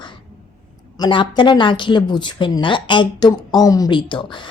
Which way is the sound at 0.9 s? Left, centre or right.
Centre.